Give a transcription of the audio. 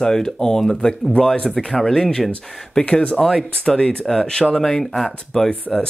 On the rise of the Carolingians, because I studied Charlemagne at both